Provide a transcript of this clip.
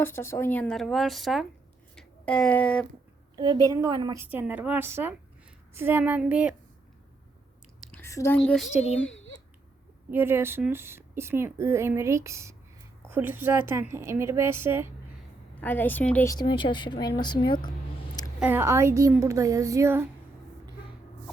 Stars oynayanlar varsa ve benimle oynamak isteyenler varsa size hemen bir şuradan göstereyim. Görüyorsunuz. İsmim I Emir X. Kulüp zaten Emir BS. Hala ismini değiştirmeye çalışıyorum. Elmasım yok. ID'm burada yazıyor.